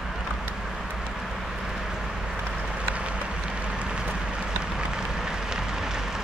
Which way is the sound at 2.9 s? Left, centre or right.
Right.